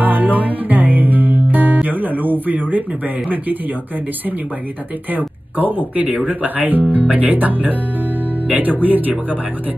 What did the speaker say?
Lối này. Nhớ là lưu video clip này về, đăng ký theo dõi kênh để xem những bài guitar tiếp theo. Có một cái điệu rất là hay và dễ tập nữa, để cho quý anh chị và các bạn có thể.